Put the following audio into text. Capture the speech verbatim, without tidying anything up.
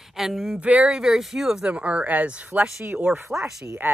And very, very few of them are as fleshy or flashy.